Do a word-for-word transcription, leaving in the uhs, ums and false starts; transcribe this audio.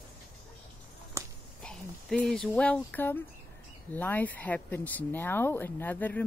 And there's welcome. Life happens now. Another